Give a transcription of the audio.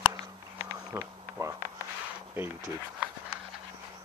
Wow. Hey, YouTube.